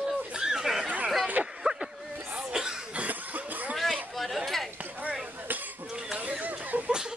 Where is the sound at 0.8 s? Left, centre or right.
Right.